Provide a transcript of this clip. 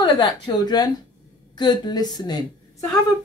All of that, children, good listening. So have a